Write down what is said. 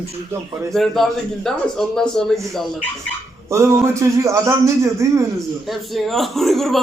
Çocuktan para Berat abi de güldü ama ondan sonra güldü Allah'tan. Oğlum ama çocuk adam ne diyor, duymuyorsunuz mu? Hepsinin amına kurban.